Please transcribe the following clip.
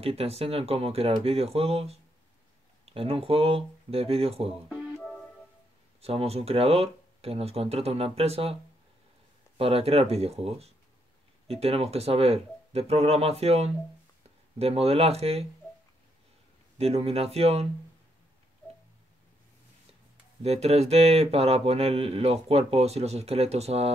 Aquí te enseñan cómo crear videojuegos en un juego de videojuegos. Somos un creador que nos contrata una empresa para crear videojuegos. Y tenemos que saber de programación, de modelaje, de iluminación, de 3D para poner los cuerpos y los esqueletos